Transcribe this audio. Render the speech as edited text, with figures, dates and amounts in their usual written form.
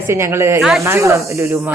ഞങ്ങൾ എറണാകുളം ലുലു.